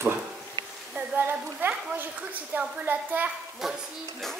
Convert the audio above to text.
Bah, la boule verte, moi j'ai cru que c'était un peu la terre, moi aussi.